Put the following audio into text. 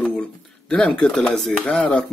De nem kötelező rárakni.